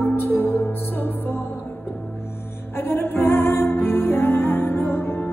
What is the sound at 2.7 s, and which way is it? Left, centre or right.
Music, left.